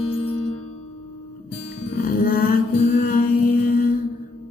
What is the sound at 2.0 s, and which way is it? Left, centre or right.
Music, left.